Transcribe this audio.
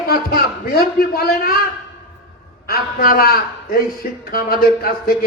কথা বিএনপি বলে না। আপনারা এই শিক্ষা আমাদের কাছ থেকে।